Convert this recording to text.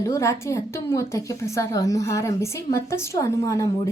ರಾತ್ರಿ 10:30ಕ್ಕೆ ಪ್ರಸಾರವನ್ನು ಆರಂಭಿಸಿ ಮತ್ತಷ್ಟು ಅನುಮಾನ ಮೂಡಿಸಿತು.